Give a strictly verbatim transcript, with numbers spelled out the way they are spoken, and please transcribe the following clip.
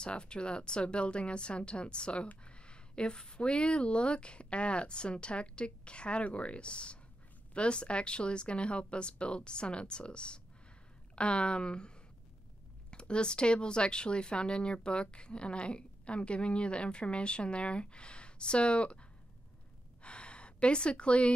After that, so building a sentence. So if we look at syntactic categories, this actually is going to help us build sentences. Um, this table is actually found in your book, and I, I'm giving you the information there. So basically,